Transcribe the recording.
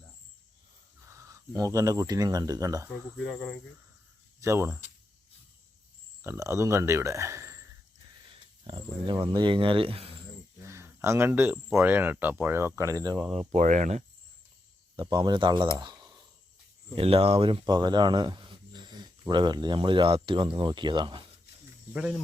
മൂക്കന്റെ കുട്ടീനെയും കണ്ട് കണ്ട ചാ പോണ് കണ്ട, അതും കണ്ട് ഇവിടെ. അപ്പം പിന്നെ വന്നു കഴിഞ്ഞാൽ അങ്ങണ്ട് പുഴയാണ് കേട്ടോ. പുഴ വെക്കാണ്, ഇതിന്റെ ഭാഗം പുഴയാണ്. ദാ പാമ്പിനെ തള്ളതാ. എല്ലാവരും പകലാണ് ഇവിടെ വരല്, നമ്മൾ രാത്രി വന്ന് നോക്കിയതാണ്. ഇവിടെ.